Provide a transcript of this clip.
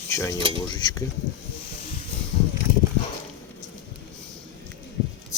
Чайні ложечки.